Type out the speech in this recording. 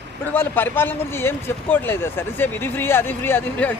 ఇప్పుడు వాళ్ళు పరిపాలన గురించి ఏం చెప్పుకోవట్లేదు సార్. సేపు ఇది ఫ్రీ, అది ఫ్రీ, అది ఫ్రీ.